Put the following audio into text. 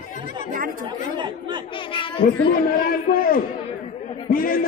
Khushbu Narayanpur, Virendra.